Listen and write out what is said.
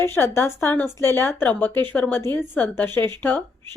श्रद्धास्थान असलेल्या त्र्यंबकेश्वरमधील संतश्रेष्ठ.